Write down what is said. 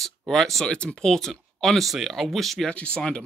Right, so it's important. Honestly, I wish we actually signed him.